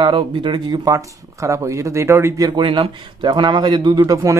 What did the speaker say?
আরও ভিতরে কী কী পার্টস খারাপ হয়ে গেছিলো, তো এটাও রিপেয়ার করে নিলাম। তো এখন আমার কাছে দুটো ফোন।